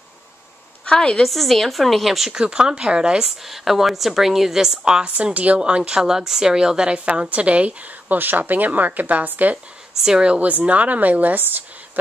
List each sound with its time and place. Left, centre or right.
0.8 s a woman's voice: left
1.2 s a woman's voice: centre
2.3 s speech: right
3.3 s a woman's voice: centre
5.0 s a woman's voice: right
5.6 s a woman's voice: right
7.2 s a woman's voice: right
8.2 s speech: right
10.0 s speech: right
10.4 s a woman's voice: right